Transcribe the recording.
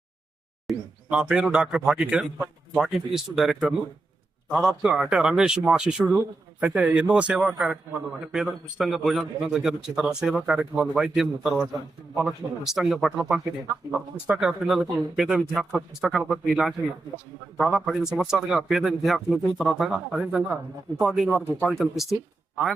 నా పేరు డాక్టర్ భాగ్యకిరణ్, భాగ్య ఇన్స్టిట్యూట్ డైరెక్టర్ను. దాదాపుగా అంటే రమేష్ మా శిష్యుడు. అయితే ఎన్నో సేవా కార్యక్రమాలు, అంటే పేదలకు ఉచితంగా భోజనం పెట్టడం దగ్గర నుంచి, తర్వాత సేవా కార్యక్రమాలు, వైద్యం, తర్వాత వాళ్ళకు ఉచితంగా బట్టల పంపిణీ, పుస్తక పిల్లలకు, పేద విద్యార్థులకు పుస్తకాల పంపిణీ, ఇలాంటివి దాదాపు 15 సంవత్సరాలుగా పేద విద్యార్థులకు, తర్వాత అదేవిధంగా ఉపాధి లేని వారికి ఉపాధి కల్పిస్తూ ఆయన.